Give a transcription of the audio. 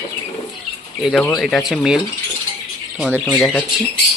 এই দেখো, এটা আছে মেল, তোমাদেরকে আমি দেখাচ্ছি।